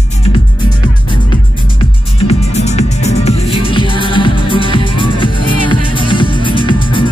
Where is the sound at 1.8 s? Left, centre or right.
Centre.